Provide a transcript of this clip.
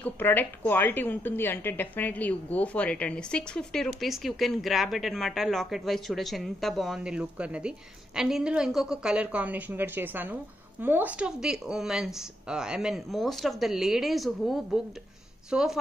మీకు product quality ఉంటుంది అంటే definitely you go for it అండి. 650 రూపీస్కి you can grab it అనమాట. లాకెట్ వైజ్ చూడొచ్చు ఎంత బాగుంది లుక్ అన్నది. అండ్ ఇందులో ఇంకొక కలర్ కాంబినేషన్ కూడా చేశాను. Most of the womens, I mean most of the ladies who booked so.